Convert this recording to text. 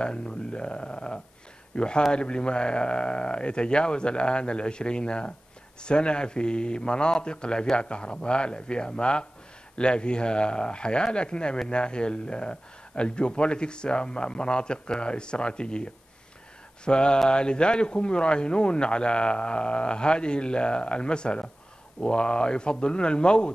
أنه يحارب لما يتجاوز الآن 20 سنة في مناطق لا فيها كهرباء، لا فيها ماء، لا فيها حياة، لكنها من ناحية الجيوبوليتكس مناطق استراتيجية. فلذلك هم يراهنون على هذه المسألة ويفضلون الموت.